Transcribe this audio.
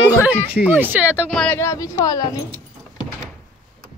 Jól van, kicsi. Kussoljatok már legalább így hallani.